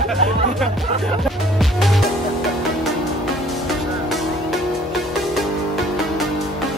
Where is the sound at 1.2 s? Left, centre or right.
Centre.